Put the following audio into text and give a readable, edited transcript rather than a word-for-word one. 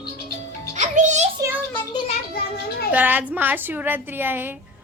आम्ही शिव मंदिरात जाणार आहे. तर आज महाशिवरात्री आहे.